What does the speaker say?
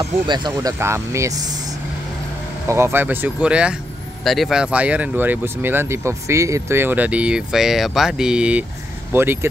Rabu, besok udah Kamis. Koko Fai bersyukur ya. Tadi Vellfire yang 2009 tipe V itu yang udah di V apa di body kit.